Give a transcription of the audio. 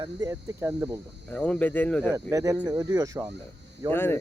Kendi etti, kendi buldu. Yani onun bedelini ödetiyor. Evet, bedelini ödüyor şu anda. Yol Yani.